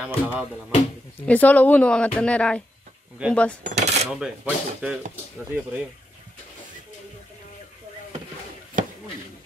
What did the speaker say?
Estamos lavados de la mano. Y solo uno van a tener ahí. Un vaso. No, hombre, Juancho, usted la sigue por ahí.